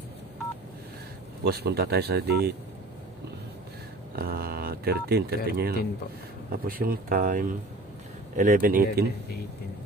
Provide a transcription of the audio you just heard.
Tapos punta tayo sa date 13 ngayon. 13 po. Tapos yung time 11:18. 11:18.